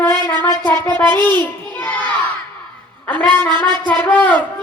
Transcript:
হয়ে নামাজ ছাড়তে পারি? আমরা নামাজ ছাড়বো?